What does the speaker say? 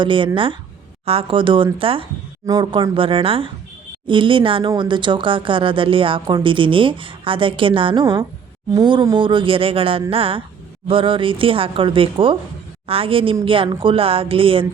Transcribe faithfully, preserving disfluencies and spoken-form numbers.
ರಂಗೋಲಿಯನ್ನು ಹಾಕೋದು ಅಂತ ನೋಡ್ಕೊಂಡು ಬರೋಣ. ಇಲ್ಲಿ ನಾನು ಒಂದು ಚೌಕಾಕಾರದಲ್ಲಿ ಹಾಕ್ಕೊಂಡಿದ್ದೀನಿ. ಅದಕ್ಕೆ ನಾನು ಮೂರು ಮೂರು ಗೆರೆಗಳನ್ನು ಬರೋ ರೀತಿ ಹಾಕ್ಕೊಳ್ಬೇಕು. ಹಾಗೆ ನಿಮಗೆ ಅನುಕೂಲ ಆಗಲಿ ಅಂತ.